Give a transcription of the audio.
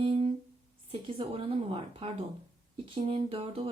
8'e oranı mı var? Pardon. 2'nin 4'e